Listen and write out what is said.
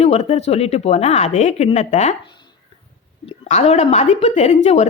ஒருத்தர் சொல்லிட்டு போனால் அதே கிண்ணத்தை அதோட மதிப்பு தெரிஞ்ச ஒரு.